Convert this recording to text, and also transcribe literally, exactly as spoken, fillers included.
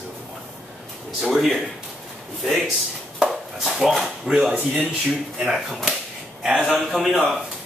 One. Okay, so we're here. He fakes, I sprawl, realize he didn't shoot, and I come up. As I'm coming up,